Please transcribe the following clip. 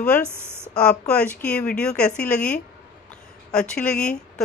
Viewers, आपको आज की ये वीडियो कैसी लगी? अच्छी लगी तो।